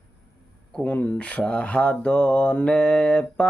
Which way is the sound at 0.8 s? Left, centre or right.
Left.